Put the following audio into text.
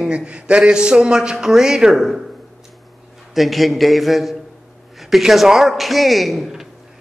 That is so much greater than King David, because our King